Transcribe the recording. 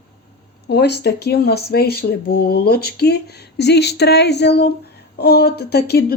Ось такі у нас вийшли булочки зі штрейзелом. От такі.